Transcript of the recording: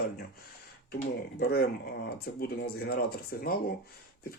Тому беремо, це буде у нас генератор сигналу.